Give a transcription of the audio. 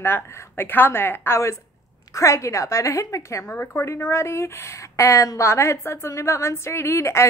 Like comment, I was cracking up, and I had my camera recording already, and Lana had said something about menstruating, and